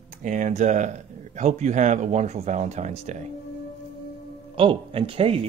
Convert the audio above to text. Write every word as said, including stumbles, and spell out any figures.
And uh, hope you have a wonderful Valentine's Day. Oh, and Katie.